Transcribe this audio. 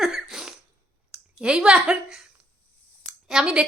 এইবার আমি।